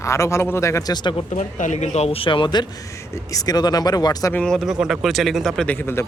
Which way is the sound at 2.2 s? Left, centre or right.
Left.